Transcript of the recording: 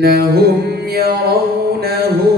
Innahum yarawnahu.